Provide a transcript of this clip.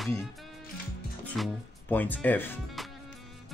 V to point F.